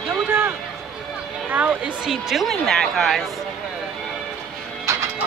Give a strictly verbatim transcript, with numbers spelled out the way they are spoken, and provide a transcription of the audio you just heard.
Yoda! How is he doing that, guys?